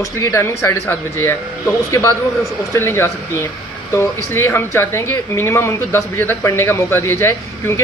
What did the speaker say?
Hostel की timing 7:30 बजे है, तो उसके बाद वो हॉस्टल नहीं जा सकती हैं। तो इसलिए हम चाहते हैं कि मिनिमम उनको 10 बजे तक पढ़ने का मौका दिया जाए, क्योंकि।